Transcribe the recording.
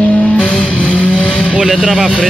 Olha, trava à frente.